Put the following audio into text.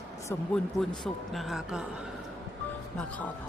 สมบูรณ์พูนสุขนะคะ ก็ มาขอพ